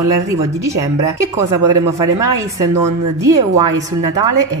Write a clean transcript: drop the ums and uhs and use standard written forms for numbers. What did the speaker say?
Con l'arrivo di dicembre, che cosa potremmo fare mai se non DIY sul Natale e